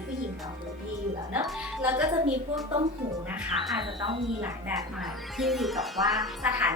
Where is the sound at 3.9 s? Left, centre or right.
Centre.